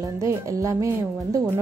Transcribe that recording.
எல்லாமே வந்து ஒன்று.